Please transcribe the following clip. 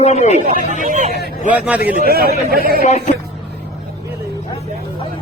डोळ्यात माझे गेली.